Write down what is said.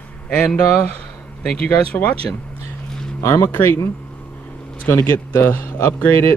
And thank you guys for watching. Arrma Kraton. It's going to get the upgraded.